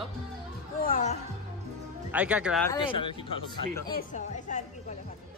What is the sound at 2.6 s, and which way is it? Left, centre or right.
A woman's voice, centre.